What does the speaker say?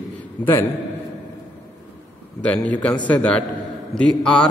Then you can say that the arc.